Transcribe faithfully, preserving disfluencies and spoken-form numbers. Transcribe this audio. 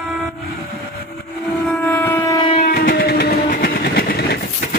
(no speech)